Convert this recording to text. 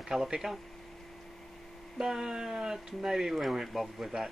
Color picker, but maybe we won't bother with that.